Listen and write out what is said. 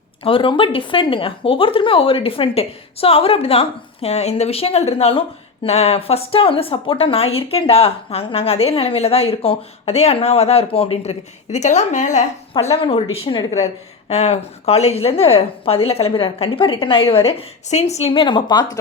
அவர் ரொம்ப டிஃப்ரெண்ட்டுங்க. ஒவ்வொருத்தருமே ஒவ்வொரு டிஃப்ரெண்ட்டு. ஸோ அவர் அப்படி தான். இந்த விஷயங்கள் இருந்தாலும் நான் ஃபஸ்ட்டாக வந்து சப்போர்ட்டாக நான் இருக்கேன்டா, நாங்கள் அதே நிலமையில தான் இருக்கோம், அதே அண்ணாவாக தான் இருப்போம் அப்படின்ட்டு இருக்கு. இதுக்கெல்லாம் மேலே பல்லவன் ஒரு டிசிஷன் எடுக்கிறார். காலேஜ்லேருந்து பாதியில் கிளம்பிடுறாரு. கண்டிப்பாக ரிட்டன் ஆகிடுவார். சீன்ஸ்லேயுமே நம்ம பார்த்துட்டோம்.